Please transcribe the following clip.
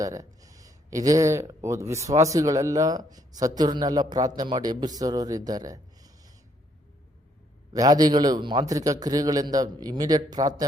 ಇದೇ ವಿಶ್ವಾಸಿಗಳೆಲ್ಲ ಸತ್ತವರನ್ನೆಲ್ಲ ಪ್ರಾರ್ಥನೆ ಮಾಡಿ ಎಬ್ಬಿಸೋರು ಇದ್ದಾರೆ. ವ್ಯಾಧಿಗಳು, ಮಾಂತ್ರಿಕ ಕ್ರಿಯೆಗಳಿಂದ ಇಮಿಡಿಯೇಟ್ ಪ್ರಾರ್ಥನೆ.